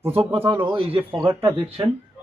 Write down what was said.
প্রথম কথা হলো, এই যে ফগারটা দেখছেন,